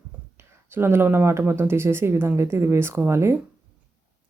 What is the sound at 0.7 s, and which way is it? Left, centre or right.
Speech, right.